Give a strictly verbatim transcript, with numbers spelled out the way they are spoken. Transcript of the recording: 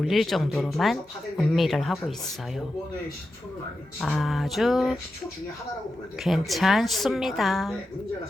올릴 정도로만 음미를 하고 있어요. 저번에 시초는 아니야? 아주 시초 중에 하나라고 보면 돼요. 괜찮습니다. 문제가.